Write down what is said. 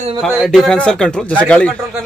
मतलब differential control, जैसे गाड़ी।